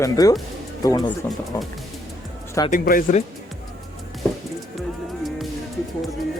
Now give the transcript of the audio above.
ಏನ್ರಿ ತೊಗೊಂಡು ಹೋಗ್ತಂತ. Okay, starting price ರೀ? ಪ್ರೈಸ್ ನಿಮಗೆ 84ದಿಂದ.